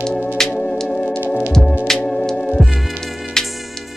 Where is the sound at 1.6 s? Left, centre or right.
Centre.